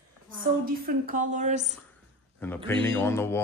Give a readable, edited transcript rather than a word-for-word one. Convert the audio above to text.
So different colors. And the painting on the wall.